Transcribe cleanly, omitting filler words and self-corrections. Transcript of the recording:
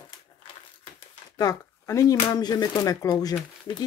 Tak a nyní mám, že mi to neklouže. Vidíte?